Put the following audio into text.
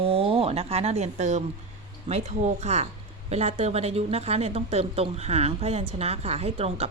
นะคะ นักเรียนเติม ไม้โทค่ะ เวลาเติมวรรณยุกต์นะคะเรียนต้องเติมตรงหางพยัญชนะค่ะ ให้ตรงกับ